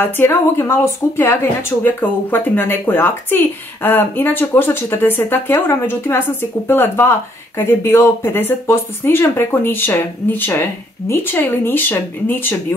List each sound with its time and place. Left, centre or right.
0.0 s speech: left